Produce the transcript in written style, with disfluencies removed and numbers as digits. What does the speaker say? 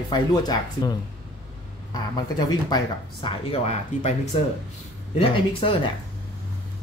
ไฟรั่วจาก มันก็จะวิ่งไปกับสาย XLR ที่ไปมิกเซอร์ทีนี้ไอ้มิกเซอร์เนี่ย